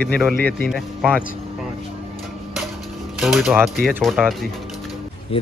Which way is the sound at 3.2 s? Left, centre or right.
Centre.